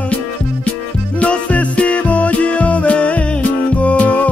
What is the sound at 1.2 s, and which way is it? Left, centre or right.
Music, left.